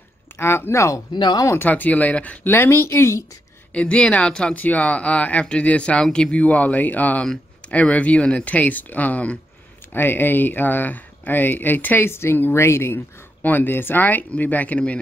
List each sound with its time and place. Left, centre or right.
0.4 s a woman's voice: left
1.1 s speech: left
1.6 s speech: left
2.4 s a woman's voice: left
3.7 s speech: centre